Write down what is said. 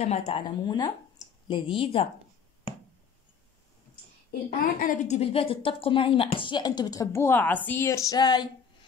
كما تعلمون لذيذة. الآن أنا بدي بالبيت تطبقوا معي مع أشياء أنتم بتحبوها، عصير، شاي.